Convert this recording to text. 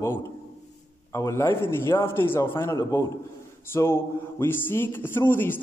Abode. Our life in the hereafter is our final abode. So we seek through these